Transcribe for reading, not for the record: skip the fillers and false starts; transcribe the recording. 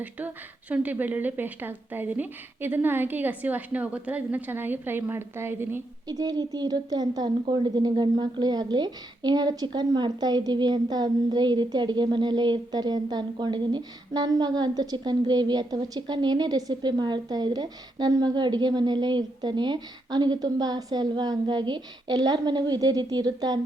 ಅಷ್ಟು ಶುಂಠಿ ಬೆಳ್ಳುಳ್ಳಿ ಪೇಸ್ಟ್ ಹಾಕ್ತಾಯಿದ್ದೀನಿ. ಇದನ್ನು ಹಾಕಿ ಈಗ ಹಸಿ ವಾಸನೆ ಹೋಗೋ ಥರ ಇದನ್ನು ಚೆನ್ನಾಗಿ ಫ್ರೈ ಮಾಡ್ತಾಯಿದ್ದೀನಿ. ಇದೇ ರೀತಿ ಇರುತ್ತೆ ಅಂತ ಅಂದ್ಕೊಂಡಿದ್ದೀನಿ. ಗಂಡು ಮಕ್ಕಳೇ ಆಗಲಿ ಏನಾದ್ರು ಚಿಕನ್ ಮಾಡ್ತಾಯಿದ್ದೀವಿ ಅಂತ ಅಂದರೆ ಈ ರೀತಿ ಅಡುಗೆ ಮನೆಯಲ್ಲೇ ಇರ್ತಾರೆ ಅಂತ ಅಂದ್ಕೊಂಡಿದ್ದೀನಿ. ನನ್ನ ಮಗ ಅಂತೂ ಚಿಕನ್ ಗ್ರೇವಿ ಅಥವಾ ಚಿಕನ್ ಏನೇ ರೆಸಿಪಿ ಮಾಡ್ತಾಯಿದ್ರೆ ನನ್ನ ಮಗ ಅಡುಗೆ ಮನೆಯಲ್ಲೇ ಇರ್ತಾನೆ. ಅವನಿಗೆ ತುಂಬ ಆಸೆ ಅಲ್ವಾ, ಹಂಗಾಗಿ ಎಲ್ಲರ ಮನೆಗೂ ಇದೇ ರೀತಿ ಇರುತ್ತಾ.